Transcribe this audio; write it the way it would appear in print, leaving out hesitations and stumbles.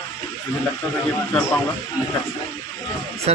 मुझे लगता था कि कर पाऊँगा, मैं कर।